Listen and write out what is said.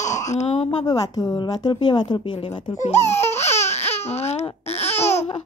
Oh, mau wadul, wadul piye, wadul piye, wadul piye. Ah.